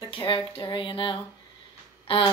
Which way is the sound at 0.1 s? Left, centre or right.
Left.